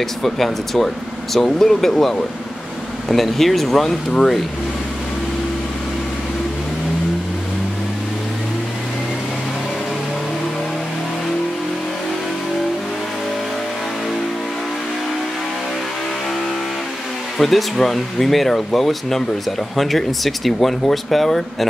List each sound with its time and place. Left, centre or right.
0.0 s speech: centre
17.4 s speech: centre